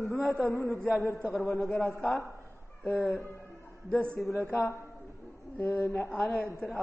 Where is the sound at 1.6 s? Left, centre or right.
Centre.